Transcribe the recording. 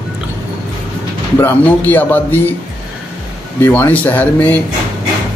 ब्राह्मणों की आबादी भिवानी शहर में।